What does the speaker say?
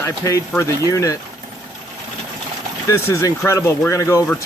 I paid for the unit. This is incredible. We're gonna go over